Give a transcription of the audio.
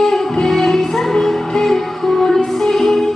तेरी ज़मीं तेरे खून से ही।